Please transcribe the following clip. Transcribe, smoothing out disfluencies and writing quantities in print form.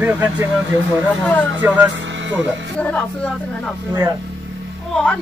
没有看健康节目，那我叫他做的。这个很好吃啊，这个很好吃。对呀。哇。